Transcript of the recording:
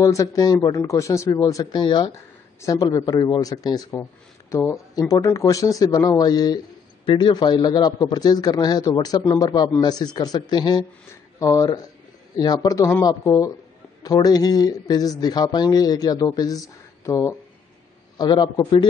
बोल सकते हैं, इंपॉर्टेंट क्वेश्चंस भी बोल सकते हैं या सैम्पल पेपर भी बोल सकते हैं इसको। तो इम्पोर्टेंट क्वेश्चन से बना हुआ ये PDF file अगर आपको परचेज करना है तो व्हाट्सएप नंबर पर आप मैसेज कर सकते हैं। और यहाँ पर तो हम आपको थोड़े ही पेजेस दिखा पाएंगे, एक या दो पेजेस। तो अगर आपको PDF